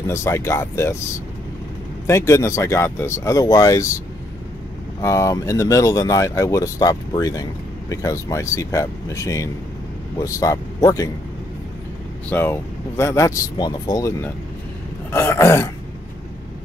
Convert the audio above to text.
Goodness I got this. Thank goodness I got this. Otherwise, in the middle of the night, I would have stopped breathing because my CPAP machine would have stopped working. So that's wonderful, isn't it?